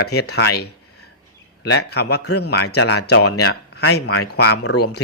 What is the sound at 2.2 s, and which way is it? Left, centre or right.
Speech, left.